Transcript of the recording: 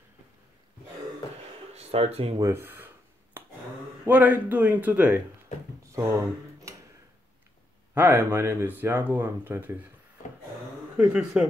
Starting with what are you doing today? So, hi, my name is Iago. I'm 27.